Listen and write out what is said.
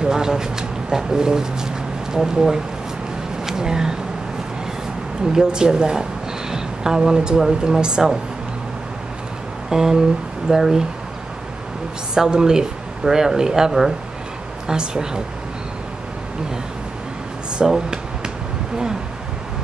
A lot of that waiting. Oh boy. Yeah. I'm guilty of that. I want to do everything myself. And very seldomly, if rarely ever, ask for help. Yeah. So, yeah.